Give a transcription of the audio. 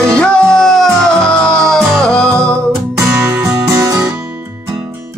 Young.